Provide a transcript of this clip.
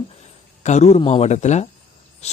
கரூர் மாவட்டத்தில்.